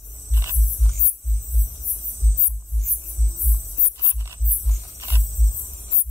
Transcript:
(no speech)